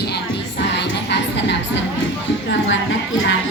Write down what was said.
แอนดีไซน์นะคะ สนับสนุนรางวัลนักกีฬา